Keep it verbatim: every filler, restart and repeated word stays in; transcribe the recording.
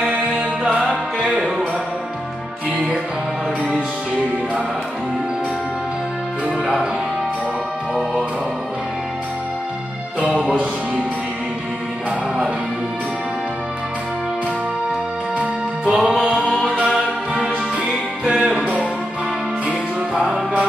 だけは消えたりしない。暗い心の灯火になる。友なくしても絆が。